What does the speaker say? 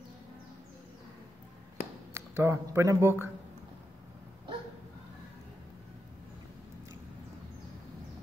Tó, põe na boca.